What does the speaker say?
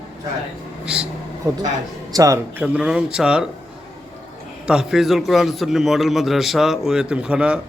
কত? 4, কেন্দ্র নং 4, তাহফিজুল কোরআন সুন্নি মডেল মাদ্রাসা ও এতিমখানা।